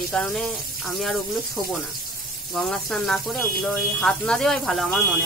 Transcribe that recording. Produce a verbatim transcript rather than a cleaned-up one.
এই কারণে আমি আর ওগুলো ছোবো না, গঙ্গা স্নান না করে ওগুলো ওই হাত না দেওয়াই ভালো আমার মনে।